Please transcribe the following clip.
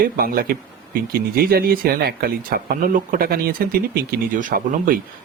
বাংলাকে পিঙ্কি নিজেই জ্বালিয়েছিলেন। এককালীন 56 লক্ষ টাকা নিয়েছেন তিনি। পিঙ্কি নিজেও স্বাবলম্বী।